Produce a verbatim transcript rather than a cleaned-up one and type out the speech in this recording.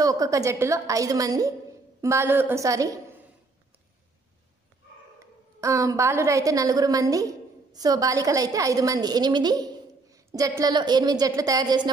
ఒక్కొక్క జట్టులో ఐదు మంది బాలు సారీ బాలురు అయితే నలుగురు మంది, సో బాలికలు అయితే ఐదు మంది. ఎనిమిది జట్లలో ఎనిమిది జట్లు తయారు చేసిన.